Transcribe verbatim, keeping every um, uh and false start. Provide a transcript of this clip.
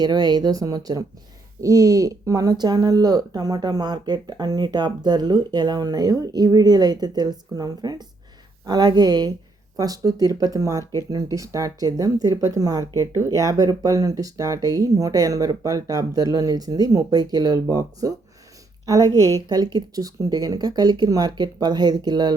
ఇరవై ఐదో సంవత్సరం. ఈ మన ఛానల్లో టమాటా మార్కెట్ అన్ని టాప్ ధరలు ఎలా ఉన్నాయో ఈ వీడియోలో అయితే తెలుసుకున్నాం ఫ్రెండ్స్. అలాగే ఫస్ట్ తిరుపతి మార్కెట్ నుండి స్టార్ట్ చేద్దాం. తిరుపతి మార్కెట్ యాభై రూపాయల నుండి స్టార్ట్ అయ్యి నూట ఎనభై రూపాయల టాప్ ధరలో నిలిచింది ముప్పై కిలోల బాక్సు. అలాగే కలికిరి చూసుకుంటే కనుక కలికిరి మార్కెట్ పదహైదు కిలోల.